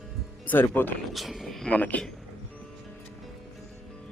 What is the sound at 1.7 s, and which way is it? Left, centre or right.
Speech, left.